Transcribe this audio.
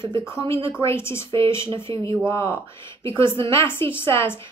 For becoming the greatest version of who you are. Because the message says